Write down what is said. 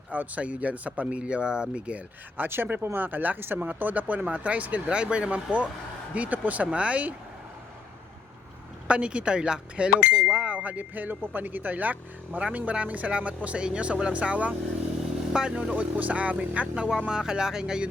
Out sa iyo dyan sa pamilya Miguel. At syempre po mga kalaki, sa mga toda po ng mga tricycle driver naman po dito po sa may Paniqui Tarlac. Hello po, wow. Halip, hello po Paniqui Tarlac. Maraming maraming salamat po sa inyo sa walang sawang panonood po sa amin. At nawa mga kalaki ngayon.